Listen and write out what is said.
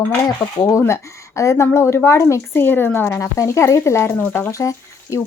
കുമളയൊക്കെ പോകുന്നത്. അതായത് നമ്മൾ ഒരുപാട് മിക്സ് ചെയ്യരുതെന്നാണ് പറയണത്. അപ്പോൾ എനിക്കറിയത്തില്ലായിരുന്നു കേട്ടോ. പക്ഷേ ഈ